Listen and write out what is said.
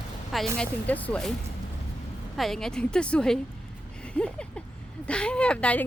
ถ่ายยังไงถึงจะสวย ถ่ายยังไงถึงจะสวย ถ่ายแบบไหนถึง